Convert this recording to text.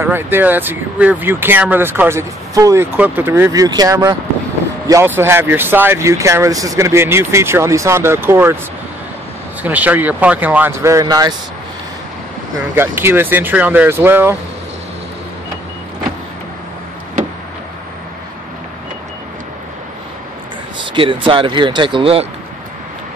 Right there, that's a rear view camera. This car is fully equipped with the rear view camera. You also have your side view camera. This is going to be a new feature on these Honda Accords. It's going to show you your parking lines. Very nice. And we've got keyless entry on there as well. Let's get inside of here and take a look.